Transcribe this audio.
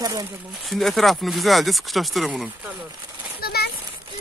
Şimdi etrafını güzelce sıkıştırın bunun. Tamam. Ben.